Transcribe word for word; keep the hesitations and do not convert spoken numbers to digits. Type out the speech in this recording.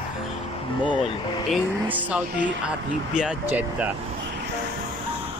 Mall in Saudi Arabia, Jeddah.